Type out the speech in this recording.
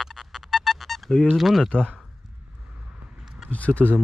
To jest moneta. I co to za